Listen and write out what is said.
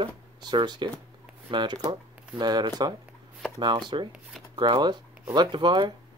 Surskit, Magikarp, Meditite, Mousery, Growlithe, Electivire,